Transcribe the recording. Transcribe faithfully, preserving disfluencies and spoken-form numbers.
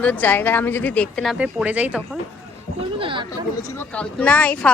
জায়গায় আমি যদি দেখতে না পেয়ে পড়ে যাই তখন? না, এই।